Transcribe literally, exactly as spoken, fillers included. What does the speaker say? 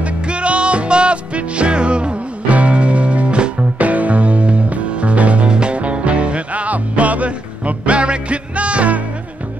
That could almost be true. And our mother, American night.